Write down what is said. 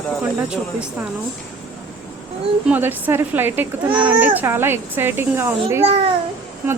తప్పకుండా చూపిస్తాను. మొదటిసారి ఫ్లైట్ ఎక్కుతున్నానండి, చాలా ఎక్సైటింగ్గా ఉంది.